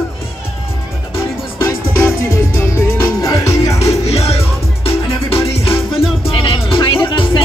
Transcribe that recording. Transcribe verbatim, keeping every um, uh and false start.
And I'm kind of upset.